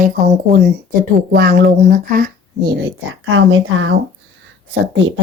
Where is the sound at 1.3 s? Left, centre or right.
Right.